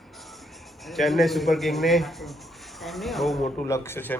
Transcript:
Chennai super કિંગને બહુ મોટું લક્ષ્ય છે.